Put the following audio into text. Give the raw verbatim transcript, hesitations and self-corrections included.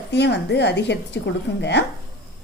சக்தியும் வந்து அதிகரித்து கொடுக்குங்க.